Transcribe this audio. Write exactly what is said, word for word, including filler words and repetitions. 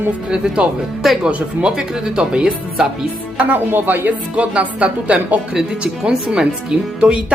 Umów kredytowych. Tego, że w umowie kredytowej jest zapis, dana umowa jest zgodna z statutem o kredycie konsumenckim, to i